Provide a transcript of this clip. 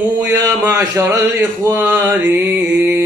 يا معشر الإخوان.